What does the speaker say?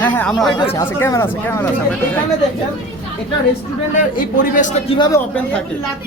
হ্যাঁ, আমরা আছে, ক্যামেরা আছে, ক্যামেরা আছে। এখানে দেখেন, এটা রেস্টুরেন্টের এই পরিবেশটা কিভাবে ওপেন থাকে।